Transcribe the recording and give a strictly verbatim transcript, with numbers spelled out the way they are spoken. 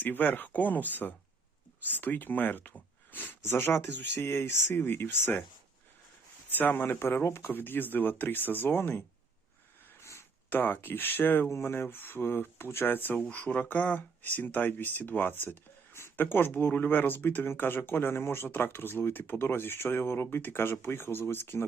І верх конуса стоїть мертво. Зажати з усієї сили, і все. Ця в мене переробка від'їздила три сезони. Так, і ще у мене, в, получається, у Шурака Сінтай двісті двадцять. Також було рульове розбите, він каже: "Коля, не можна трактор зловити по дорозі, що його робити?" Каже, поїхав заводський на.